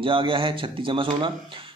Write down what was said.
आ गया है, 36 जमा 16।